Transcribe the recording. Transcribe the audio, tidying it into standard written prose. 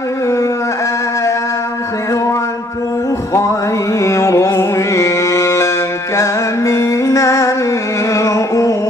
وللآخرة خير لك من الأولى.